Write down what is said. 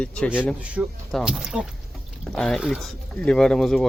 Çekelim. Şu Tamam. Yani ilk livarımızı.